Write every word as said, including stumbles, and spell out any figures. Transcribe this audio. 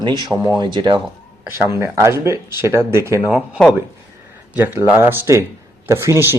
নেই, সময় যেটা সামনে আসবে সেটা দেখে নেওয়া হবে। যাক, লাস্টে the finishing.